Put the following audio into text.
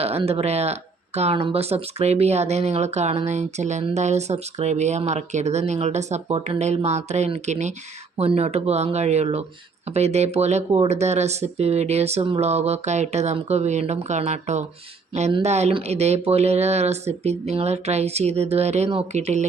എന്താ പറയുക, കാണുമ്പോൾ സബ്സ്ക്രൈബ് ചെയ്യാതെ നിങ്ങൾ കാണുന്നതെന്ന് വെച്ചാൽ എന്തായാലും സബ്സ്ക്രൈബ് ചെയ്യാൻ മറക്കരുത്. നിങ്ങളുടെ സപ്പോർട്ട് ഉണ്ടെങ്കിൽ മാത്രമേ എനിക്കിനി മുന്നോട്ട് പോകാൻ കഴിയുള്ളൂ. അപ്പോൾ ഇതേപോലെ കൂടുതൽ റെസിപ്പി വീഡിയോസും വ്ളോഗൊക്കെ ആയിട്ട് നമുക്ക് വീണ്ടും കാണാം കേട്ടോ. എന്തായാലും ഇതേപോലെ ഒരു റെസിപ്പി നിങ്ങൾ ട്രൈ ചെയ്ത് ഇതുവരെ നോക്കിയിട്ടില്ല.